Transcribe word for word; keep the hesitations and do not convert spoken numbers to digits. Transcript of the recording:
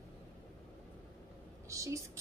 She's